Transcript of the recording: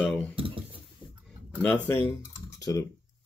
So nothing to the.